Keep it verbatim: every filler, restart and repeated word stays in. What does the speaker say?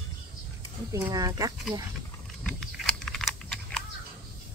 Tiên cắt nha.